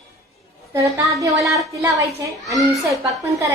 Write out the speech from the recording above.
तर आता देवाला आरती लावायची आहे आणि स्वयंपाक पण करायचा.